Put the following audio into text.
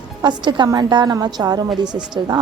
First கமெண்ட்டாக நம்ம Charumathi sister தான்.